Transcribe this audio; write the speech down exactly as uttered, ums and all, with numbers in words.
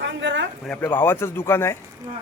आणि आपल्या भावाचंच दुकान आहे.